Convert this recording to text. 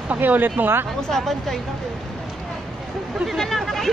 Pakiulit mo nga. Ang usapan China.